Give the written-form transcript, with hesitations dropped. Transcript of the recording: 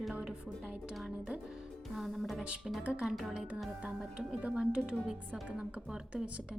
ഒരു ഫുഡ് ഐറ്റമാണിത്. നമ്മുടെ വിശപ്പിനൊക്കെ കൺട്രോൾ ചെയ്ത് നിർത്താൻ പറ്റും. ഇത് 1 to 2 വീക്സൊക്കെ നമുക്ക് പുറത്ത് വെച്ചിട്ട്.